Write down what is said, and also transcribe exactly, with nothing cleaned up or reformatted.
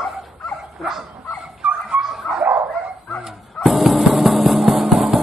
(no speech)